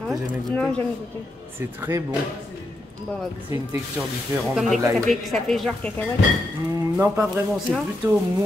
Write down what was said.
T'as jamais goûté? Non, jamais goûté. C'est très bon. Bon, on va goûter. C'est une texture différente de l'ail. Ça fait genre cacahuète. Non, pas vraiment. C'est plutôt mou.